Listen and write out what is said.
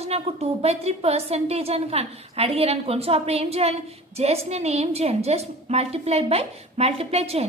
నాకు 2/3% అని అడిగారు అనుకోండి. సో అప్పుడు ఏం చేయాలి? జస్ట్ నేను ఏం చేయను, just multiply by multiply చేయను.